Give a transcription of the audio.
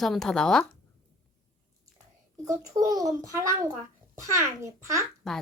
하면 다 나와? 이거 초운 건 파란 거야. 파 아니야, 파?